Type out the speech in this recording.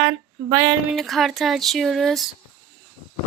Bayern Münih kartı açıyoruz.